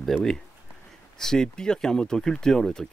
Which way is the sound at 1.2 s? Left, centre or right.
Centre.